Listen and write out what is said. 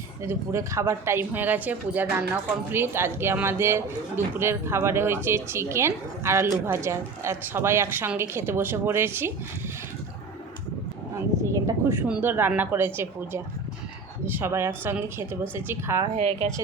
দুপুরে খাবার টাইম হয়ে গেছে, পূজার রান্নাও কমপ্লিট। আজকে আমাদের দুপুরের খাবারে হয়েছে চিকেন আর আলু ভাজা। আর সবাই একসঙ্গে খেতে বসে পড়েছি। আমাদের চিকেনটা খুব সুন্দর রান্না করেছে পূজা। সবাই একসঙ্গে খেতে বসেছি, খাওয়া হয়ে গেছে।